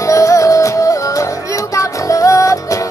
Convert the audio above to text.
Love, you got the love.